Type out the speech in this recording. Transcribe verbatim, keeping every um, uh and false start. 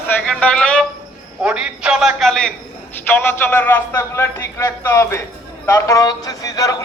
Second হলো audit চলাকালীন চলাচলের রাস্তাগুলো ঠিক রাখতে হবে। তারপর হচ্ছে সিজার।